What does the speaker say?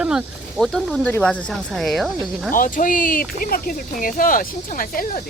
그러면 어떤 분들이 와서 장사해요, 여기는? 저희 프리마켓을 통해서 신청한 seller들.